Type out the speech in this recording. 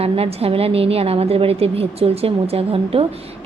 রান্নার ঝামেলা নিয়ে নিই। আর আমাদের বাড়িতে ভেজ চলছে মোচা ঘন্ট।